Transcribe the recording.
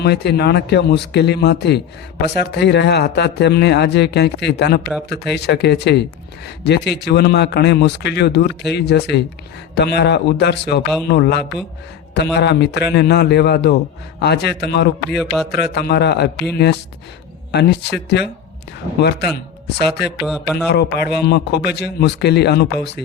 સમયથી નાણાકીય મુશ્કેલીમાંથી પસાર થઈ રહ્યા હતા તેમને આજે ક્યાંકથી ધન પ્રાપ્ત થઈ શકે છે, જેથી જીવનમાં ઘણી મુશ્કેલીઓ દૂર થઈ જશે. તમારા ઉદાર સ્વભાવનો લાભ તમારા મિત્રને ન લેવા દો. આજે તમારું પ્રિય પાત્ર તમારા અનિચ્છનીય વર્તન સાથે પનારો પાડવામાં ખૂબ જ મુશ્કેલી અનુભવશે.